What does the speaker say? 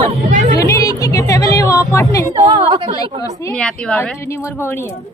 ଚୁନି ରିଙ୍କି କେତେବେଲେ ଅପଟ ନାଇଁ ତ ଲାଇକ୍ କରସି। ନିହାତି ଭାବେ। ଆଉ ଚୁନି ମୋର୍ ଭଉଣୀ ହେ।